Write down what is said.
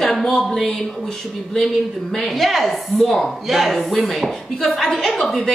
More blame, we should be blaming the men more than the women, because at the end of the day.